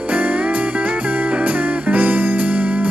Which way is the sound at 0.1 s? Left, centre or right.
Right.